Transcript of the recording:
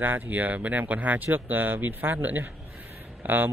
Ra thì bên em còn hai chiếc VinFast nữa nhé.